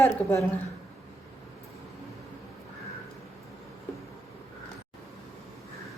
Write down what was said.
இருக்குது பாருங்கள்.